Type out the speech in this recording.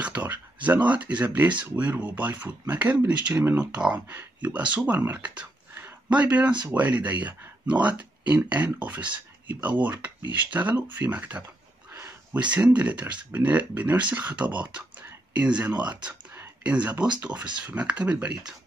اختار. The نقط is a place where we buy food، مكان بنشتري منه الطعام، يبقى supermarket. My parents والدي نقط in an office، يبقى work، بيشتغلوا في مكتب. We send letters، بنرسل خطابات، in the نقط، in the post office، في مكتب البريد.